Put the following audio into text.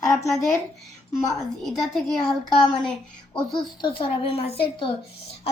আর আপনাদের এটা থেকে হালকা মানে অসুস্থ ছড়াবে মাছের। তো।